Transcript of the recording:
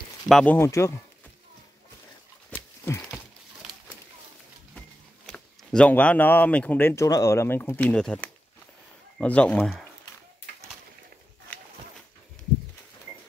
3-4 hôm trước. Rộng quá, nó mình không đến chỗ nó ở là mình không tìm được thật. Nó rộng mà.